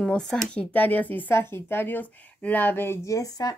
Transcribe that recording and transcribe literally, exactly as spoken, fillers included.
Sagitarias y Sagitarios, la belleza.